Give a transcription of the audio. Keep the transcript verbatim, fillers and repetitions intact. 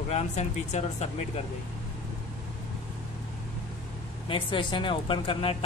Programs and feature और submit कर देंगे। नेक्स्ट क्वेश्चन है, ओपन करना है।